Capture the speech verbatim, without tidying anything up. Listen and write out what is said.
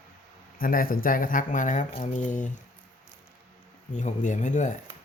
ท่านใดสนใจก็ทักมานะครับเอามี มีหกเหลี่ยมให้ด้วย